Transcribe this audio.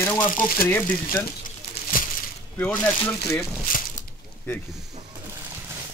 दे रहा हूँ आपको crepe digital, pure natural crepe. देखिए।